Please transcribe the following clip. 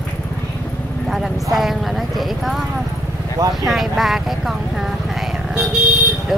Chợ Đầm Sen là nó chỉ có 2-3 cái con đường.